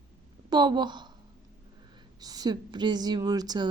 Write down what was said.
Baba. Sürpriz yumurtalar.